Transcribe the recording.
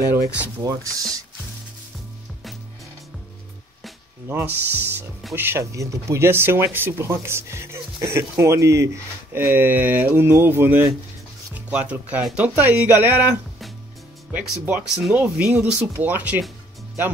Galera, o Xbox. Nossa, poxa vida, podia ser um Xbox One, o novo, né? 4K. Então tá aí, galera. O Xbox novinho do suporte da